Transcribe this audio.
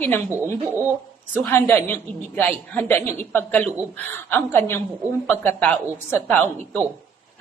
Ng buong buo, so handa niyang ibigay, handa niyang ipagkaloob ang kanyang buong pagkatao sa taong ito.